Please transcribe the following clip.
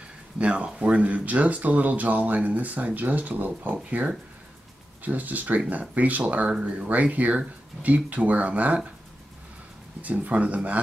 Now, we're going to do just a little jawline on this side, just a little poke here, just to straighten that facial artery right here, deep to where I'm at. It's in front of the